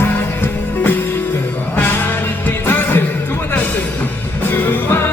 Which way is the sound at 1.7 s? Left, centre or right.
Left.